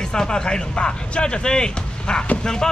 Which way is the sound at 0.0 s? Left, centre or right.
Centre.